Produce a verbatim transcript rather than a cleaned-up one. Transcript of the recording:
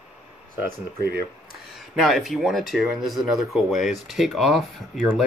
So that's in the preview. Now, if you wanted to, and this is another cool way, is take off your